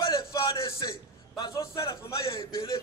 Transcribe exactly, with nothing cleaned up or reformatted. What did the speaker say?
Les F A R D C bazosala vraiment ya ebele.